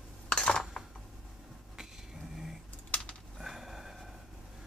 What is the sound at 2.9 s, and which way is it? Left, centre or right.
Computer keyboard, left.